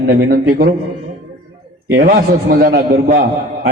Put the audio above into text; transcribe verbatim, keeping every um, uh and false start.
વિનંતી કરું કે એવા સરસ મજાના ગરબા.